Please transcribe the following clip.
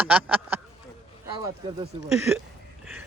काय बात करतो शुभम?